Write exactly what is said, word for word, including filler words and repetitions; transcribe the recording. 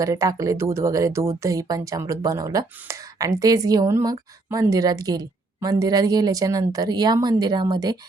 टाकले, दूध वगैरे, दूध दही पंचामृत बनवलं आणि तेच घेऊन मग मंदिरात गेली. मंदिरात गेल्याच्या नंतर या मंदिरामध्ये.